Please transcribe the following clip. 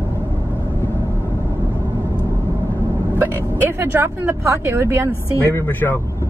But if it dropped in the pocket, it would be on the seat. Maybe Michelle.